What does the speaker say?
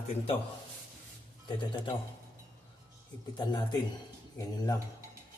Natin to. Ito, ito, ito, ito. Ipitan natin. Ganyan lang.